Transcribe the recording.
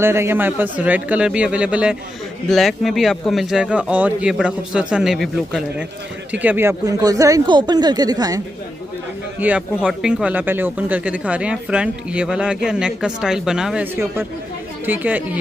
Colour है ये हमारे पास रेड कलर भी अवेलेबल है, ब्लैक में भी आपको मिल जाएगा, और ये बड़ा खूबसूरत सा navy blue colour है। ठीक है, अभी आपको इनको ज़रा इनको ओपन करके दिखाएं। ये आपको हॉट पिंक वाला पहले ओपन करके दिखा रहे हैं। फ्रंट ये वाला आ गया, नेक का स्टाइल बना हुआ है इसके ऊपर। ठीक है।